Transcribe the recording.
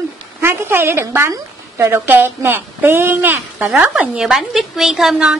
Hai cái khay để đựng bánh, rồi đồ kẹp nè, tiên nè, và rất là nhiều bánh biscuit thơm ngon.